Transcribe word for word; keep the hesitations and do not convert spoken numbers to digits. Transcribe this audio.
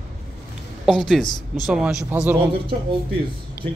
Olti yuz. Misol, mana shu Pastdarg'om. Hozircha olti yuz. Chunki.